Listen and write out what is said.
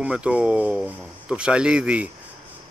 Το ψαλίδι.